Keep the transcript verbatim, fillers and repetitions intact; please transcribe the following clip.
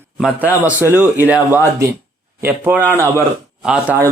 മത്ത വസലു ഇല വാദ്യൻ, എപ്പോഴാണ് അവർ ആ താഴ്.